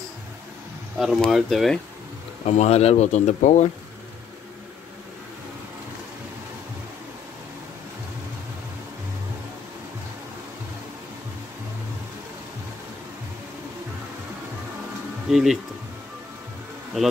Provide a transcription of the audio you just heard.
Armado el TV. Vamos a darle al botón de power. Y listo.